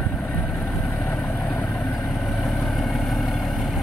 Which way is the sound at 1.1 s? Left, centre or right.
Centre.